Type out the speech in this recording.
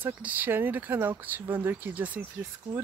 Sou a Cristiane do canal Cultivando Orquídeas Sem Frescura.